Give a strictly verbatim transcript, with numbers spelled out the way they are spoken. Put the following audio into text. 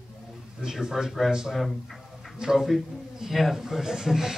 Is this your first Grand Slam trophy? Yeah, of course.